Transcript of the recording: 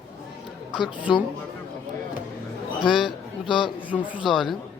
40 zoom ve bu da zoomsuz hali.